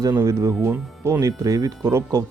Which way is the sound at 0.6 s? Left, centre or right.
Right.